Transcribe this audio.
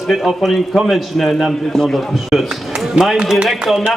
Wird auch von den konventionellen Landwirten unterstützt. Mein direkter